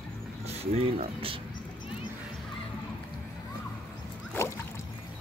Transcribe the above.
Flynott.